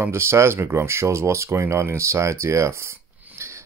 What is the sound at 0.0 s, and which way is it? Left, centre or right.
Speech, right.